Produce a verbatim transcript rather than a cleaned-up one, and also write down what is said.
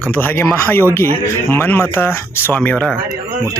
ಹಾಗೆ ಮಹಾಯೋಗಿ ಮನ್ಮಥ ಸ್ವಾಮಿಯವರ ಮೂರ್ತಿ.